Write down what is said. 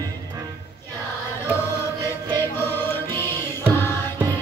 क्या लोग थे वो दीवाने।